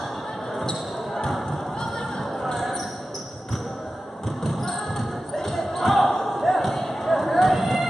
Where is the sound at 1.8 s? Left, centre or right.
Centre.